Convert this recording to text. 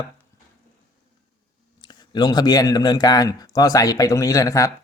ลงทะเบียนดำเนินการก็ใส่ไปตรงนี้เลยนะครับ